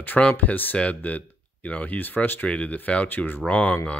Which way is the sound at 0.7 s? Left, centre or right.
Left.